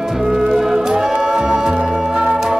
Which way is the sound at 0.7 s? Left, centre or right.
Centre.